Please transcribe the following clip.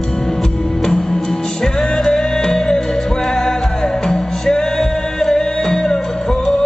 Shining in the twilight, shining on the cold.